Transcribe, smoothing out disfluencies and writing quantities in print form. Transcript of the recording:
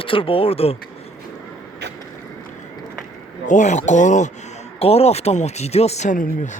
Otur orada. Oy qara avtomat idi ya, sən ölmüyorsun.